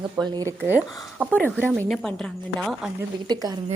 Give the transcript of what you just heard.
போல இருக்குது. அப்போ ரகுராம் என்ன பண்ணுறாங்கன்னா, அந்த வீட்டுக்காரங்க.